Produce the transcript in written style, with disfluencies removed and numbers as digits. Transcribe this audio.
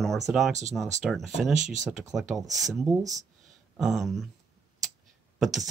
Unorthodox. There's not a start and a finish. You just have to collect all the symbols. But the